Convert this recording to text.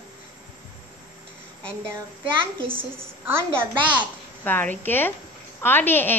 And the blanket is on the bed. Very good. Are there